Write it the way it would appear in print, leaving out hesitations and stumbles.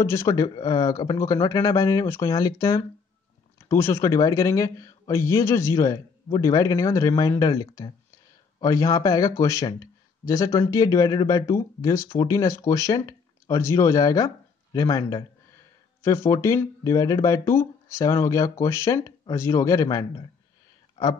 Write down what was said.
जिसको अपन को कन्वर्ट करना है बाइनरी में उसको यहाँ लिखते हैं, 2 से उसको डिवाइड करेंगे और ये जो 0 है वो डिवाइड करने के बाद रिमाइंडर लिखते हैं और यहाँ पे आएगा क्वोशेंट। जैसे 28 divided by 2 gives 14 as quotient और 0 हो जाएगा रिमाइंडर। फिर 14 डिवाइडेड बाय 2 7 हो गया क्वोशेंट और 0 हो गया रिमाइंडर। अब।